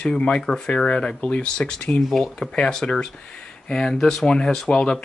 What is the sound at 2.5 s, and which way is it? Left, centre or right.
Speech, centre.